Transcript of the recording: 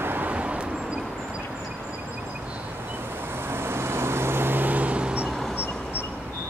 (no speech)